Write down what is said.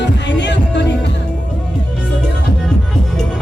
ขายแนวตัวนี้ค่ะ